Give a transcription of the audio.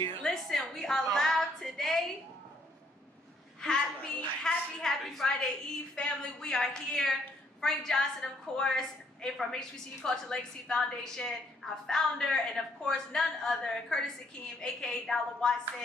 Listen, we are live today. Happy, happy, happy Friday Eve, family. We are here. Frank Johnson, of course, from HBCU Culture Legacy Foundation, our founder, and of course, none other, Curtis Akeem, aka Dollar Watson.